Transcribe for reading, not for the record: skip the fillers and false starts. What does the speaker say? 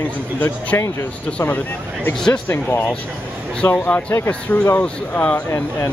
The changes to some of the existing balls. So take us through those and